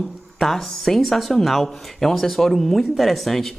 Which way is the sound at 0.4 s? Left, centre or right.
Centre.